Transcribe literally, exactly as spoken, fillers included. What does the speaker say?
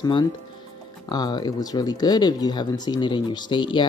Month. Uh, it was really good. If you haven't seen it in your state yet,